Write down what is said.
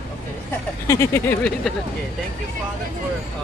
Okay. Okay, thank you, Father, for.